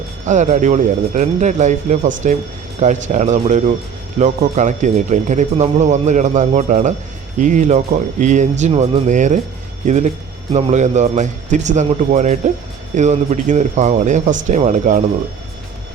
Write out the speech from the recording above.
അതായിട്ട് അടിപൊളിയായിരുന്നു കേട്ടോ. എന്റെ ലൈഫിലെ ഫസ്റ്റ് ടൈം കാഴ്ചയാണ് നമ്മുടെ ഒരു ലോക്കോ കണക്ട് ചെയ്യുന്ന ട്രെയിൻ. കാര്യം ഇപ്പം നമ്മൾ വന്ന് കിടന്ന അങ്ങോട്ടാണ് ഈ ലോക്കോ, ഈ എൻജിൻ വന്ന് നേരെ ഇതിൽ നമ്മൾ എന്താ പറയുക തിരിച്ചത് അങ്ങോട്ട് പോകാനായിട്ട് ഇത് വന്ന് പിടിക്കുന്ന ഒരു ഭാഗമാണ്. ഞാൻ ഫസ്റ്റ് ടൈമാണ് കാണുന്നത്.